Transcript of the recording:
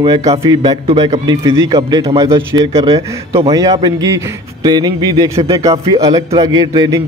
हुए हैं, काफ़ी back to back अपनी फिजिक अपडेट हमारे साथ शेयर कर रहे हैं। तो वहीं आप इनकी ट्रेनिंग भी देख सकते हैं, काफ़ी अलग तरह की ट्रेनिंग।